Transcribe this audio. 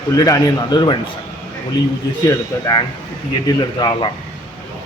പുള്ളി ഡാനിയൽ നല്ലൊരു മനുഷ്യൻ. പുള്ളി UGC എടുത്ത് ഡാൻസ് PhD എടുത്ത ആളാണ്.